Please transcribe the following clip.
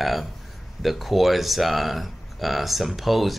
Have the CORS Symposium.